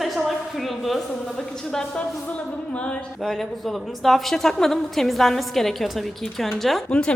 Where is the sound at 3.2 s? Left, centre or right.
Centre.